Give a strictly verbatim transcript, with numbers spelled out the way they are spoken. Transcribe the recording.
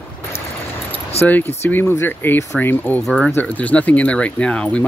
So you can see we moved our A-frame over. There, there's nothing in there right now. We might